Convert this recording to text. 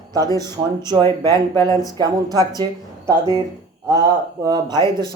তাদের সঞ্চয়, bank balance কেমন থাকছে, তাদের ভাইদের।